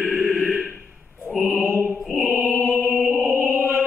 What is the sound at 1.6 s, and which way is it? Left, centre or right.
Mantra, right.